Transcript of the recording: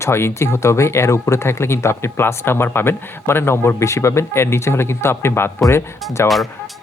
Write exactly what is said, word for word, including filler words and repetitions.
ছয় ইঞ্চি হতে হবে। এর উপরে থাকলে কিন্তু আপনি প্লাস নাম্বার পাবেন, মানে নম্বর বেশি পাবেন। এর নিচে হলে কিন্তু আপনি বাদ পড়ে যাওয়ার।